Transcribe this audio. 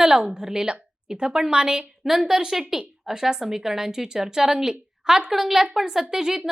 लावून धरलेलं. इथं पण माने नंतर शेट्टी अशा समीकरणांची चर्चा रंगली. हातकणंगल्यात पण सत्यजित.